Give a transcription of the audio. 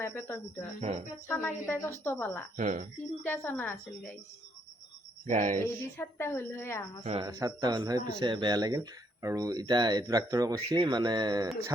পেটৰ ভিতৰত। চানাকেইটাই কষ্ট পালা। তিনিটা চানা আছিল গাইছ। গাইছ। এই দি চাৰিটা হ'ল হয় আমাৰ। চাৰিটা হ'ল হয়, পিছে বেয়া লাগিল। আৰু এতিয়া এইটো ডাক্তৰে কৈছে মানে।